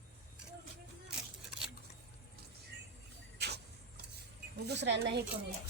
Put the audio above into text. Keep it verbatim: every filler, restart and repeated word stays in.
दुसऱ्यांना हे करू.